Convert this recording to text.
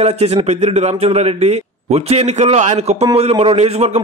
చేసిన పెద్దిరెడ్డి రామచంద్రారెడ్డి వచ్చే ఎన్నికల్లో ఆయన కుప్పం మొదలు మరో నియోజకవర్గం.